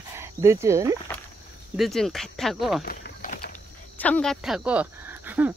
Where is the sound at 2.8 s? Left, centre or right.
Left.